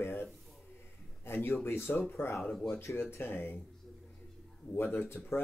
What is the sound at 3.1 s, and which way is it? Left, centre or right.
Speech, left.